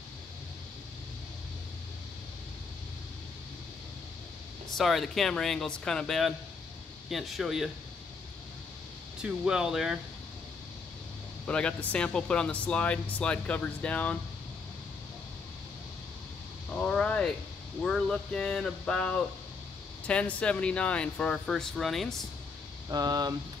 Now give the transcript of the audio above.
Sorry, the camera angle's kind of bad. Can't show you too well there. But I got the sample put on the slide. Slide covers down. All right, we're looking about 1079 for our first runnings.